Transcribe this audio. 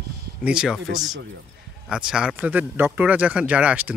নিচে অফিস। আচ্ছা, আর আপনাদের ডক্টররা যারা আসতেন।